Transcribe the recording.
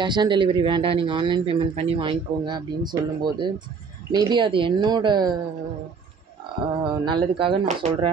Cash on delivery வேண்டாம், நீங்கள் online payment பண்ணி வாங்கிக்கோங்க அப்படின்னு சொல்லும் போது, மேபி அது என்னோடய நல்லதுக்காக நான் சொல்கிறேன்.